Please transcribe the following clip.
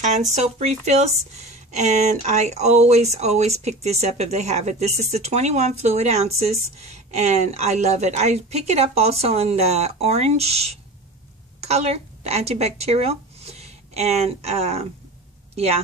Hand soap refills, and I always, always pick this up if they have it. This is the 21 fluid ounces, and I love it. I pick it up also in the orange color, the antibacterial, and yeah.